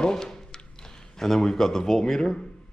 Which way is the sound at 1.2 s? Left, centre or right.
Centre.